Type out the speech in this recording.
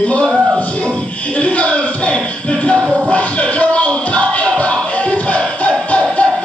Lord, if you see me, if you gotta understand the desperation that Jeremiah was talking about. He said, hey, hey, hey.